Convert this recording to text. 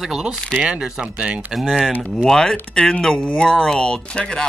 Like a little stand or something. And then what in the world? Check it out.